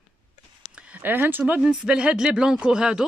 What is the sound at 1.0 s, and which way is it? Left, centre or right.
Speech, right.